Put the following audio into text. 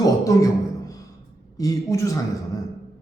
그 어떤 경우에도 이 우주상에서는.